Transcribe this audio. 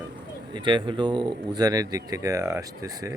এটা হলো উজানের দিক থেকে আসতেছে।